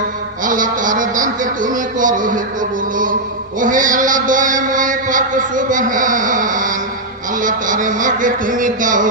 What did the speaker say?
আল্লাহ তার দানকে তুমি করো হে কবুল। ওহে আল্লাহ দয়াময় পাক সুবহান, আল্লাহ তার মাকে তুমি দাও।